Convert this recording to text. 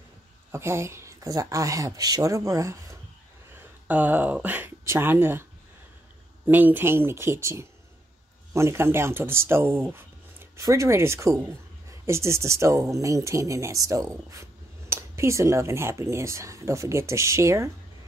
Okay? Because I have a shorter breath. Trying to maintain the kitchen. When it come down to the stove. Refrigerator's cool. It's just the stove, maintaining that stove. Peace and love and happiness. Don't forget to share.